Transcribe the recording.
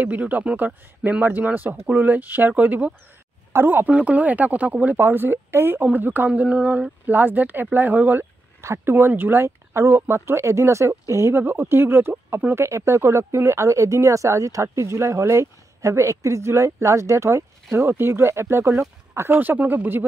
এই ভিডিঅ'টো আপোনালোকৰ মেম্বাৰ যিমান আছে সকলোলৈ শ্বেয়াৰ কৰি দিব। আৰু আপোনালোকলৈ এটা কথা ক'বলৈ পাহৰিছোঁ, এই অমৃত বৃক্ষ আন্দোলনৰ last date apply হৈ গ'ল 31 জুলাই আৰু মাত্ৰ এদিন আছে। সেইবাবে অতি শীঘ্ৰে আপোনালোকে এপ্লাই কৰি লওক, কিয়নো আৰু এদিনেই আছে। আজি 30 জুলাই হ'লেই, সেইবাবে 31 July last date হয়। সেইবাবে অতি শীঘ্ৰে এপ্লাই কৰি লওক। আশা কৰিছোঁ আপোনালোকে বুজি।